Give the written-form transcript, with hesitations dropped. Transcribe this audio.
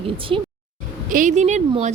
গেছি। এই দিনের মজা।